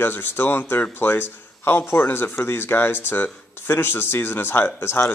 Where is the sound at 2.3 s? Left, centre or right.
Left.